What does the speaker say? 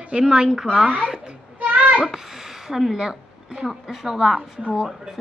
In Minecraft. Whoops, I'm a little, it's not that support.